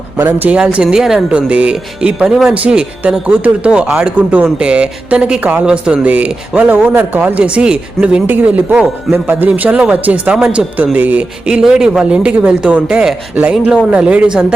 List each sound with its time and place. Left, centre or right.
0.2 s speech: right
0.5 s speech: centre
2.3 s speech: centre; by 10.3 s right
10.3 s speech: centre
10.9 s speech: right